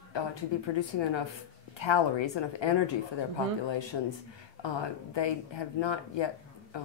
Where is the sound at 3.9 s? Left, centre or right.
Left.